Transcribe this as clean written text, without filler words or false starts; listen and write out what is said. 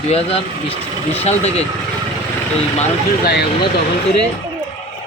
2020 সাল থেকে এই মানুষের জায়গাগুলো দখল করে।